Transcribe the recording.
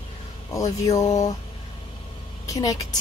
All of your connect.